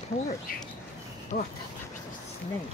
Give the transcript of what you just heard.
Porch. Oh, I thought that was a snake.